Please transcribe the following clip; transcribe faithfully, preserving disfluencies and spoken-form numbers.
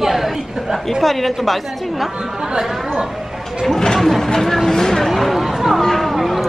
일팔일은 또 맛이 틀리나?